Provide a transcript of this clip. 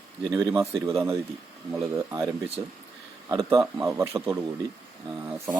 ജനുവരി മാസം 20-ാം തീയതി നമ്മളിത് ആരംഭിച്ച് അടുത്ത വർഷത്തോടു കൂടി.